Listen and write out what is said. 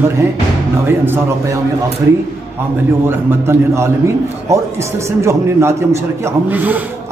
हैं नवे अंसार क़याम आखिरी आमिल रहमतन लिल आलमीन। और इस सिलसिले में जो हमने नातिया मुशायरा किया, हमने जो